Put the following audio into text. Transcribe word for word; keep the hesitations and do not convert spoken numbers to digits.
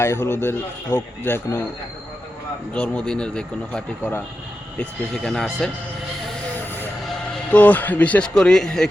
গায়ে হলুদের হোক, যে কোনো জন্মদিনের যে কোনো পার্টি করা স্পেস এখানে আছে। তো বিশেষ করে।